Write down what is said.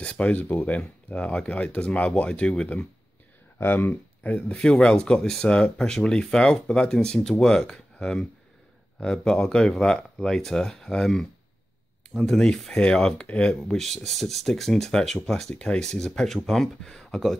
Disposable then. It doesn't matter what I do with them. The fuel rail's got this pressure relief valve, but that didn't seem to work. But I'll go over that later. Underneath here, which sticks into the actual plastic case, is a petrol pump. I've got the